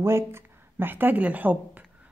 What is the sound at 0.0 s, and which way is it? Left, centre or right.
Speech, right.